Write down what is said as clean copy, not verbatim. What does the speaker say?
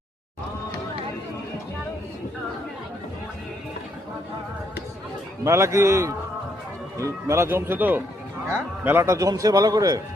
মেলা কি মেলা জমছে তো? হ্যাঁ, মেলাটা জমছে ভালো করে।